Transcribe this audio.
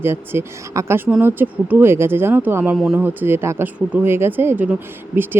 যাচ্ছে। আকাশ মনে হচ্ছে ফুটো হয়ে গেছে, জানো তো, আমার মনে হচ্ছে যে এটা আকাশ ফুটো হয়ে গেছে, এই জন্য বৃষ্টি।